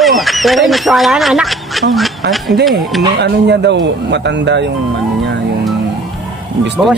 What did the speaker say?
Pero yung wala na anak. Oh, hindi, nung ano niya daw, matanda yung ano niya, yung gusto niya.